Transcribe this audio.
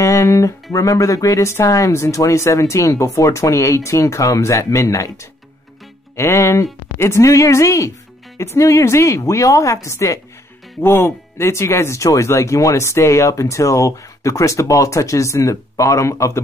And remember the greatest times in 2017 before 2018 comes at midnight. And it's New Year's Eve. It's New Year's Eve. We all have to stay. Well, it's you guys' choice. Like, you want to stay up until the crystal ball touches in the bottom of the